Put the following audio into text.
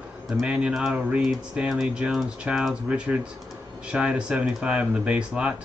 The Mannion Auto, Reed, Stanley, Jones, Childs, Richards, Shy to 75 in the base lot.